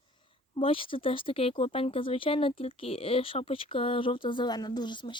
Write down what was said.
Бачите, теж таке, як опенька, звичайно, тільки шапочка жовто-зелена, дуже смачна.